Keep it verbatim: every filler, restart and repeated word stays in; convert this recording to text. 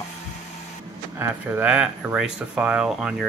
After that, erase the file on your